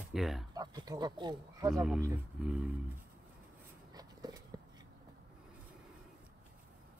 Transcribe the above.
예. 딱 붙어갖고 하자가 없어요.